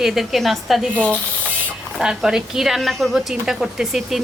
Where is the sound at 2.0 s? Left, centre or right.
Centre.